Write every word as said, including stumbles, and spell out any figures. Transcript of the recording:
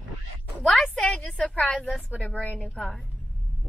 Why Sandra surprised us with a brand new car?